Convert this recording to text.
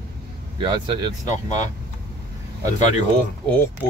Wie heißt das jetzt nochmal? Das war die Hochburg.